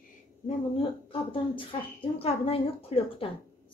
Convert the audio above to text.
Mən bunu qabdan çıxartdım. Qabdan yox, klokdan.